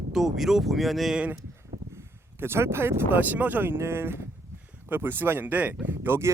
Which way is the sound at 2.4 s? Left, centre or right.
Right.